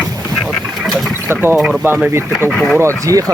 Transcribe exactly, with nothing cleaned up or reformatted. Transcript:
От так- з такого горба ми від такого поворот з'їхали.